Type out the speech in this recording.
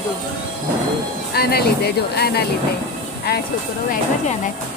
આના લીધે, જો આના લીધે આ છોકરો બેઠો છે ને.